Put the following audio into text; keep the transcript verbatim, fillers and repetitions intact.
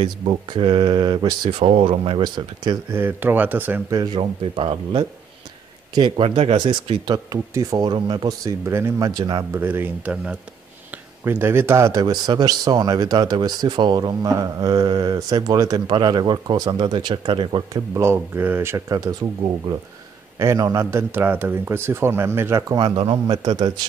Facebook, eh, questi forum, queste, perché eh, trovate sempre il rompipalle che guarda caso è iscritto a tutti i forum possibili e inimmaginabili di internet. Quindi evitate questa persona, evitate questi forum, eh, se volete imparare qualcosa andate a cercare qualche blog, eh, cercate su Google e non addentratevi in questi forum e mi raccomando non metteteci.